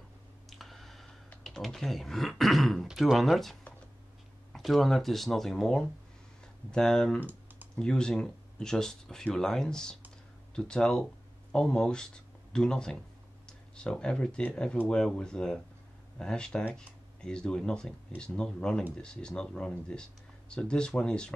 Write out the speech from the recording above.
Okay, 200. 200 is nothing more than using just a few lines to tell almost do nothing. So everywhere with a hashtag, he's doing nothing. He's not running this. He's not running this. So this one is